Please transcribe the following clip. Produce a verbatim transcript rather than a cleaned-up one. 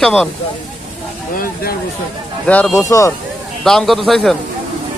কেমন? দেড় বছর। দাম কত চাইছেন?